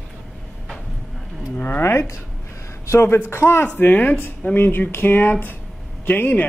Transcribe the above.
All right. So if it's constant, that means you can't gain